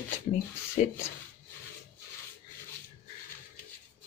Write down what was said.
Mix it.